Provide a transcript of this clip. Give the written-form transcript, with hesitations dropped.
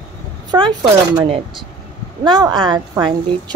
Fry for a minute. Now add finely